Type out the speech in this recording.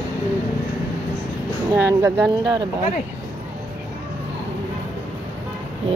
Yan, gaganda, diba?